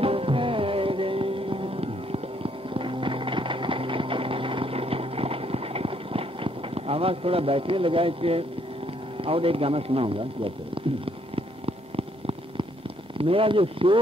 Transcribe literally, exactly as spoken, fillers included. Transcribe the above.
आवाज थोड़ा बैठने लगा है, इसलिए और एक गाना सुनाऊंगा। मेरा जो शोक।